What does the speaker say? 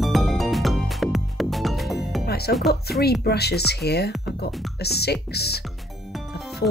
Right, so I've got three brushes here. I've got a 6, a 4